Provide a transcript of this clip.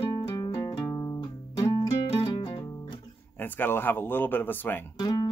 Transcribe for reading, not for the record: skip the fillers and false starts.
And it's got to have a little bit of a swing.